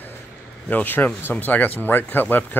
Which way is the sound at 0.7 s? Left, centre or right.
Left.